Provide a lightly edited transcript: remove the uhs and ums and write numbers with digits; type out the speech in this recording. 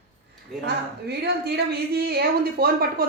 వీడియోలు తీయడం ఈజీ ఏముంది, ఫోన్ పట్టుకొని.